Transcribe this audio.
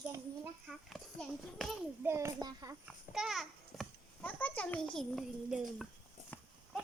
อย่างนี้นะคะ อย่างที่แม่หนูเดินนะคะ ก็ แล้วก็จะมีหินอยู่อย่างเดิม